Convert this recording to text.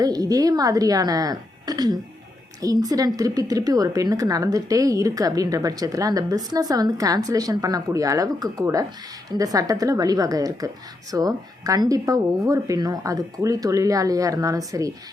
இதே மாதிரியான இன்சிடெண்ட் திருப்பி திருப்பி ஒரு பெண்ணுக்கு நடந்துகிட்டே இருக்குது அப்படின்ற பட்சத்தில் அந்த பிஸ்னஸை வந்து கேன்சலேஷன் பண்ணக்கூடிய அளவுக்கு கூட இந்த சட்டத்தில் வழிவகை இருக்குது. ஸோ கண்டிப்பாக ஒவ்வொரு பெண்ணும், அது கூலி தொழிலாளியாக இருந்தாலும் சரி,